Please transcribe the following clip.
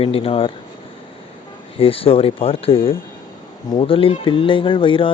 வேண்டினார். இயேசு அவரை பார்த்து, முதலில் பிள்ளைகள் வயிறார.